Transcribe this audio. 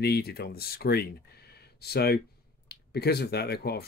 Needed on the screen. So because of that, they're quite often